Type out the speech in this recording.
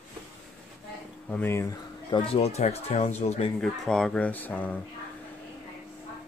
I mean, Godzilla Attacks Townsville is making good progress.